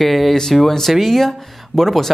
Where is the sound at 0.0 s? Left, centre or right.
Centre.